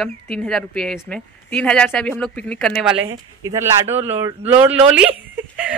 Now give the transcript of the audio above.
3000 रुपये है इसमें। 3000 से अभी हम लोग पिकनिक करने वाले हैं। इधर लाडो लोली।